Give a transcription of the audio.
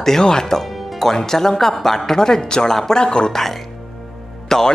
ଦେହ ହାତ କଞ୍ଚାଲଙ୍କା ବାଟଣରେ ଜଳାପୋଡ଼ା କରୁଥାଏ। ତଳେ।